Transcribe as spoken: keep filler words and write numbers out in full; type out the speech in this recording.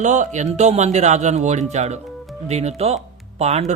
ఎంతో మంది రాజులను ఓడించాడు. దీనితో పాండు.